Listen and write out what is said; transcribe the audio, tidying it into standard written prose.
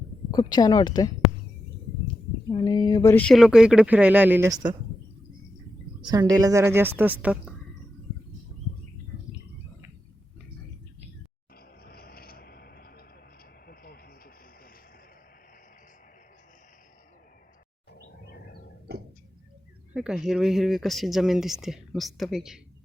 खूप छान वाटतंय आणि बरेचसे लोक इकडे फिरायला आलेले असतात. संडेला जरा जास्त असतात. हे का हिरवी हिरवी कशी जमीन दिसते मस्तपैकी.